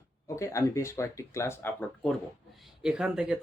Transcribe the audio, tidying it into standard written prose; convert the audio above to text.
ওকে, আমি বেশ কয়েকটি ক্লাস আপলোড করব। এখান থেকে।